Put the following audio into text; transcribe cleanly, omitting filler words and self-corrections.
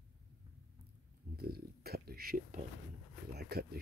Cut the shit pun, because I cut the